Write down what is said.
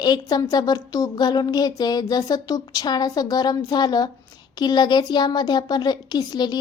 1 चमचाभर तूप घालून घ्यायचे. जसं तूप छान असं गरम झालं की लगेच यामध्ये आपण किसलेली.